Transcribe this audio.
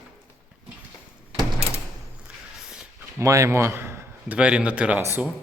Маємо двері на терасу.